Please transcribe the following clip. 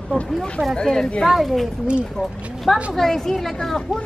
Escogió para ser el padre de tu hijo. Vamos a decirle todos juntos.